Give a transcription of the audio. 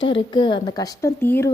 இருக்குது, அந்த கஷ்டம் தீர்வு.